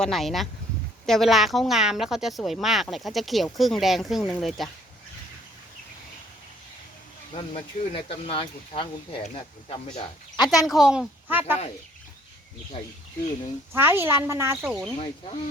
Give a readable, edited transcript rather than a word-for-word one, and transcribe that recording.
ไหนนะ แต่เวลาเขางามแล้วเขาจะสวยมากเลยเขาจะเขียวครึ่งแดงครึ่งหนึ่งเลยจ้ะ นั่นมาชื่อในตำนานขุนช้างขุนแผนน่ะผมจำไม่ได้ อาจารย์คงผ้าตะ ไม่ใช่ ไม่ใช่อีกชื่อหนึ่ง เท้าฮิรันพนาศูนย์ ไม่ใช่